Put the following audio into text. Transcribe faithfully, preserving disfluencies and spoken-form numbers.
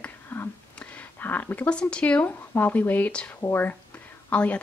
Um, that we could listen to while we wait for all the other.